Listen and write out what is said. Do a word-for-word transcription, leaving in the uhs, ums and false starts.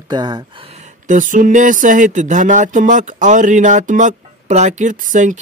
हैं। तो शून्य सहित धनात्मक और ऋणात्मक प्राकृत संख्या।